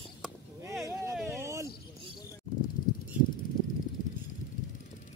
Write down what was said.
Ball.